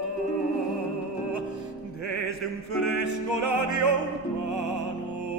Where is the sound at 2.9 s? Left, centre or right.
Right.